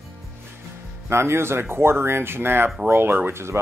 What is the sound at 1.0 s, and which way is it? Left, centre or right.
Speech, right.